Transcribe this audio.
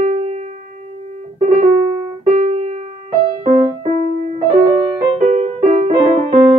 (no speech)